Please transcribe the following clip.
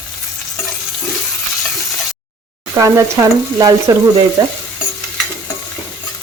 कांदा छान लालसर होऊ द्यायचा.